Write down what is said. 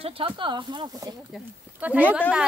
Koj thaij duab tas.